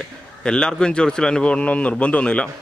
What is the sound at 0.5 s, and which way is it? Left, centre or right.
A man's voice, centre.